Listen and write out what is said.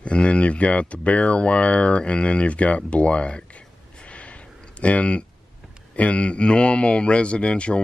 And then you've got the bare wire, and then you've got black. And in normal residential